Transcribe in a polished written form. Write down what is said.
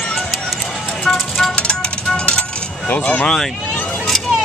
Those are mine.